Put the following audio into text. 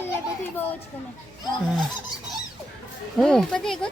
ને બધું બહુ જ ગમે. હા. હું બધે.